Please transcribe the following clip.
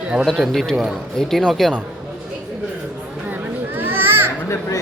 അവിടെ 22 ആണ്. 18 ഓക്കെ ആണോ?